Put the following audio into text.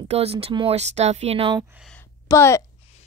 Goes into more stuff, you know. But.